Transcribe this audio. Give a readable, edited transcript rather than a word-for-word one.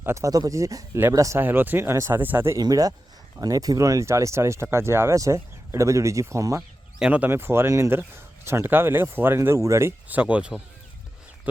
અથવા તો પછી લેબડા સાહેલોથ્રીન અને સાથે સાથે ઇમિડા અને ફિપ્રોનિલ 40-40% જે આવે છે ડબલ્યુડીજી ફોર્મમાં, એનો તમે ફુવારાની અંદર છંટકાવ એટલે કે ફુવારાની અંદર ઉડાડી શકો છો. તો.